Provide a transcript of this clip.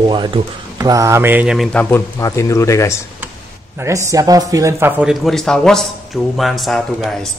Waduh, ramenya minta ampun. Matiin dulu deh guys. Nah guys, siapa villain favorit gue di Star Wars? Cuman satu guys.